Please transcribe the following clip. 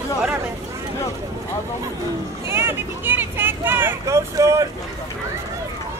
Hold up, man. Cam, if you get it, take that. Go, Shorty.